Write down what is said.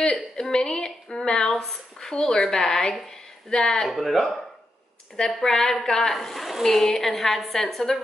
Minnie Mouse cooler bag that Open it up. That Brad got me and had sent to the